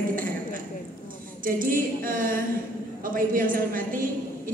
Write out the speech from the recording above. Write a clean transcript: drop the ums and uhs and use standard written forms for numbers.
Kita harapkan. Jadi Bapak Ibu yang saya hormati,